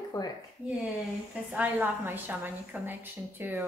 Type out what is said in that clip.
Work. Yeah, because I love my shamanic connection too.